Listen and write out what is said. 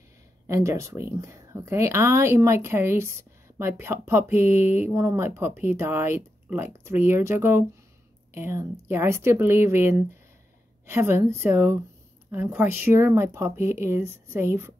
angel's wing. Okay, in my case, my puppy, one of my puppy died like 3 years ago, and yeah, I still believe in heaven, so I'm quite sure my puppy is safe.